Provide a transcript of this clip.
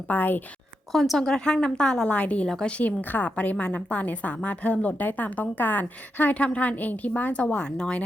ไป คนจนกระทั่งน้ำตาลละลายดีแล้วก็ชิมค่ะ ปริมาณน้ำตาลเนี่ยสามารถเพิ่มลดได้ตามต้องการหากทำทานเองที่บ้านจะหวานน้อย